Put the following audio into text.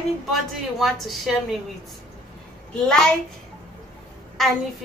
Anybody you want to share me with, like, and if